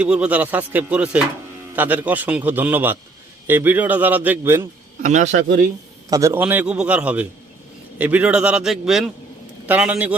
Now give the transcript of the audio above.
পূর্বে যারা সাবস্ক্রাইব করেছেন তাদেরকে অসংখ্য ধন্যবাদ। এই ভিডিওটা যারা দেখবেন আমি আশা করি তাদের অনেক উপকার হবে। এই ভিডিওটা যারা দেখবেন টানাটানি।